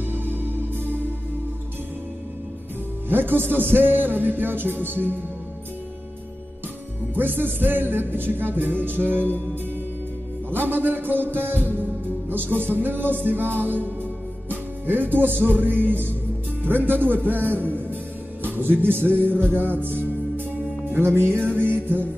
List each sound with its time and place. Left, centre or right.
0.1 s music: right
3.1 s music: right
7.2 s music: right
10.7 s music: right
20.9 s music: right